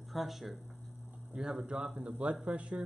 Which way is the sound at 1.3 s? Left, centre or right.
Centre.